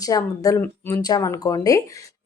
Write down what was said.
ఆ ముద్దలు ముంచామనుకోండి.